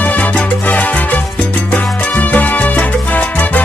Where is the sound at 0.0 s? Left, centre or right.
Left.